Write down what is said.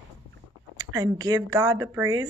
And give God the praise.